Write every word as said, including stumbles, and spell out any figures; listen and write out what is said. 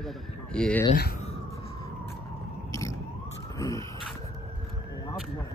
Yeah.